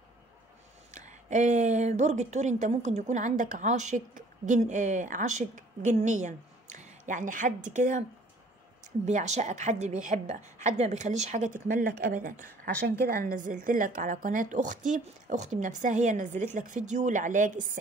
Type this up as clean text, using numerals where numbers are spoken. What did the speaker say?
برج الثور انت ممكن يكون عندك عاشق جنيا، يعني حد كده بيعشقك، حد بيحبك، حد ما بيخليش حاجة تكمل لك ابدا. عشان كده أنا نزلت لك على قناة أختي، أختي بنفسها هي نزلت لك فيديو لعلاج السحر.